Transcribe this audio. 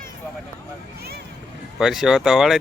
પરસેવો તો વળે.